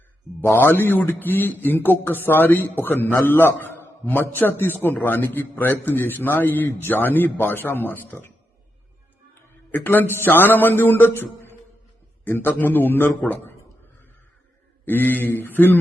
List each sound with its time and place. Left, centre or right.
0.5 s a man's voice: left
9.7 s a man's voice: left
14.8 s a man's voice: left